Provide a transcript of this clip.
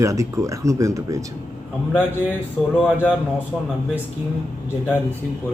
আধিক্য এখনও পর্যন্ত পেয়েছেন? আমরা যে 16,990 স্কিম যেটা রিসিভ।